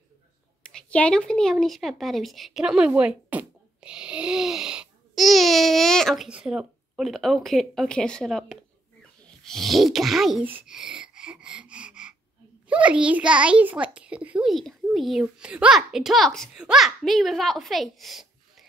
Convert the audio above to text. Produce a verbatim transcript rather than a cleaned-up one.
Yeah, I don't think they have any spare batteries. Get out of my way. Okay, sit up. Okay, okay, sit up. Hey guys. Who are these guys? Like, who are you? Who are you? Ah, it talks. Ah, me without a face.